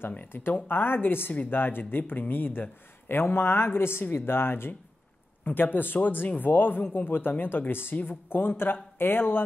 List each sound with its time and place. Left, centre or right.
0.3 s speech: left